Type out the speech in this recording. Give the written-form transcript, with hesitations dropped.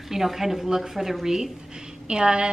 you know, kind of look for the wreath. And